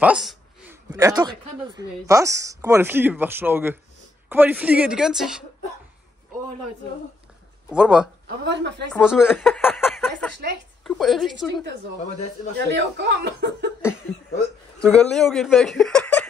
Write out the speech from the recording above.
Was? Er hat doch. Der kann das nicht. Was? Guck mal, eine Fliege macht schon Auge. Guck mal, die Fliege, die gönnt sich. Oh, Leute. Oh, warte mal. Aber warte mal, vielleicht Guck mal, sogar. Vielleicht ist er schlecht. Guck mal, er riecht sogar. Stinkt er so. Aber der ist immer schlecht. Ja, Leo, komm. Sogar Leo geht weg.